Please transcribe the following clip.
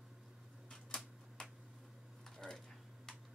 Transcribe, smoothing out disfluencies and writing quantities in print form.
Alright.